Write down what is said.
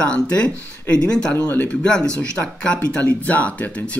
E diventare una delle più grandi società capitalizzate, attenzione,